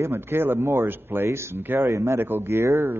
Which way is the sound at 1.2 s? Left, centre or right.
Right.